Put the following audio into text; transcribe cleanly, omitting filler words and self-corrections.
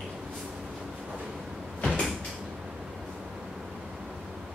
(no speech)